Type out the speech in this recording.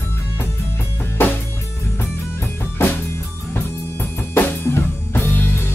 (no speech)